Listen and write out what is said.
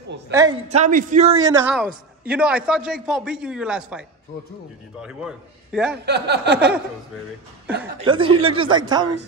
Hey, Tommy Fury in the house. You know, I thought Jake Paul beat you your last fight. You thought he won? Yeah. Close, baby. Doesn't he look just like Tommy?